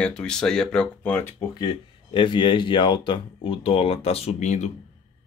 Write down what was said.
Isso aí é preocupante porque é viés de alta, o dólar está subindo.